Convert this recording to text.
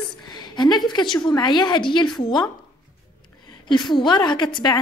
هنا كيف كتشوفوا معايا هذه هي الفوه. الفوه راه كتباع.